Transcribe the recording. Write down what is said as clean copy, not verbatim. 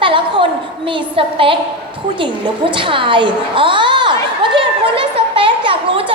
แต่ละคนมีสเปคผู้หญิงหรือผู้ชาย เออเมื่อกี้พูดเรื่องสเปคอยากรู้จัง